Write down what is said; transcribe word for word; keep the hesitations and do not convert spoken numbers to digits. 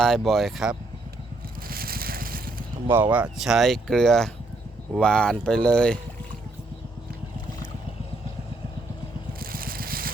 ายบ่อยครับ บอกว่าใช้เกลือ หวานไปเลย